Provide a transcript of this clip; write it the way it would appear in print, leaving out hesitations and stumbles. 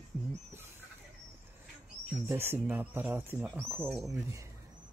Besim na aparatima ako ovo vidi.